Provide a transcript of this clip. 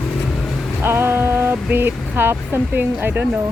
Beet cup something, I don't know.